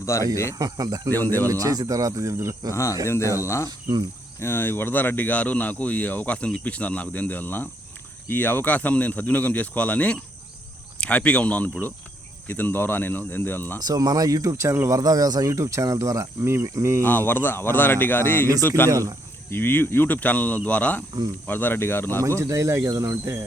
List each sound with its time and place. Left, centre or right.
0.0 s speech: left
0.6 s speech: right
1.1 s speech: left
1.5 s speech: right
2.7 s speech: left
3.7 s speech: right
4.4 s speech: left
13.7 s speech: right
14.5 s speech: right
15.5 s speech: right
17.0 s speech: left
18.9 s speech: right
19.5 s speech: left
22.4 s speech: right